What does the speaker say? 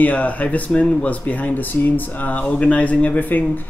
Huisman was behind the scenes organizing everything.